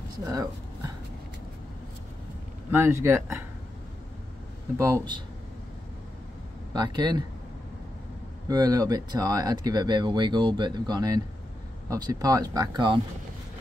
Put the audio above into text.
So, managed to get the bolts back in. They were a little bit tight, I had to give it a bit of a wiggle, but they've gone in. Obviously pipe's back on.